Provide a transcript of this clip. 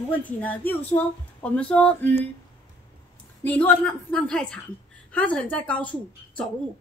问题呢？例如说，我们说，你如果它放太长，它可能在高处走路。